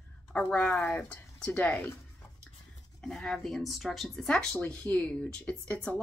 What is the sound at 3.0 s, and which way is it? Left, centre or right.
A woman's voice, centre.